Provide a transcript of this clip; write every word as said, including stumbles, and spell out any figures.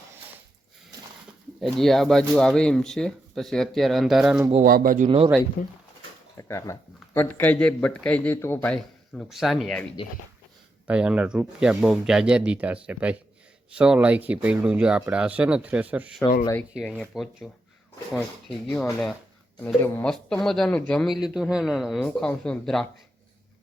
હજી આ બાજુ આવે એમ છે. પછી અત્યારે અંધારાનું બહુ આ બાજુ ન રાખ્યું, આમાં પટકાઈ જાય બટકાઈ જાય તો ભાઈ નુકસાની આવી જાય ભાઈ. આના રૂપિયા બહુ જાજા દીધા છે ભાઈ. સો લાખી પડ્યું જો આપણે હશે ને થ્રેસર, સો લાખી અહીંયા પહોંચ્યું, પહોંચ થઈ ગયું. અને અને જો મસ્ત મજાનું જમી લીધું છે ને, હું ખાઉં છું દ્રાક્ષ.